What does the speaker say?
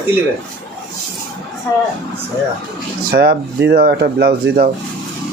কি নেবে? সায়া দিয়ে দাও, একটা ব্লাউজ দিয়ে দাও।